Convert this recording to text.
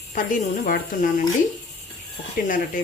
పల్లి నూనె వాడుతున్నానండి. 1.5.